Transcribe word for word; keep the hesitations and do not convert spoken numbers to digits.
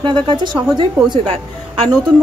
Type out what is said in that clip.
আপনাদের কাছে সহজেই পৌঁছে দেয়। আর নতুন।